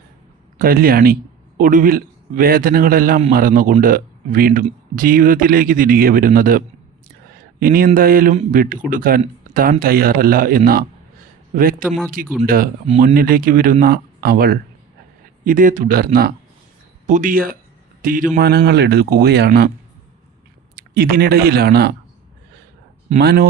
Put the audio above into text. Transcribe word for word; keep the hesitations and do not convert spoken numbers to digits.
കല്യാണി ഒടുവിൽ വേദനകളെല്ലാം മറന്നുകൊണ്ട് വീണ്ടും ജീവിതത്തിലേക്ക് തിരികെ വരുന്നത്. ഇനി എന്തായാലും വിട്ടുകൊടുക്കാൻ താൻ തയ്യാറല്ല എന്ന് വ്യക്തമാക്കിക്കൊണ്ട് മുന്നിലേക്ക് വരുന്ന അവൾ ഇതേ തുടർന്ന് പുതിയ തീരുമാനങ്ങൾ എടുക്കുകയാണ്. ഇതിനിടയിലാണ് മനോ.